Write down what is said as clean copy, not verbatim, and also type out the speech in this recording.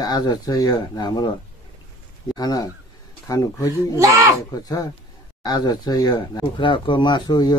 आज चाहिँ यो हाम्रो खाना खानु खोजिरहेको छ। आज चाहिँ यो कुखुराको मासु यो।